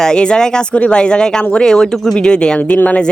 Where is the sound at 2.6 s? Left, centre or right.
Left.